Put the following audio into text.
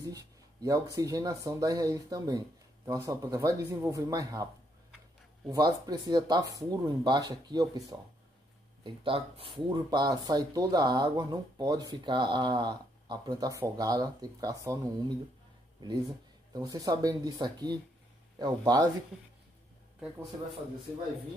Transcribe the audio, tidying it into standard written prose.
E a oxigenação das raízes também. Então a sua planta vai desenvolver mais rápido. O vaso precisa estar furo embaixo aqui, ó, pessoal. Tem que estar furo para sair toda a água. Não pode ficar a planta afogada, tem que ficar só no úmido, beleza? Então você sabendo disso aqui, é o básico. O que é que você vai fazer? Você vai vir.